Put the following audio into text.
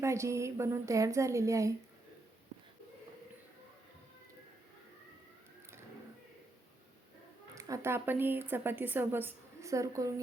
भाजी बनवून तयार झालेली आहे. आता आपण ही चपातीसोबत सर्व करून.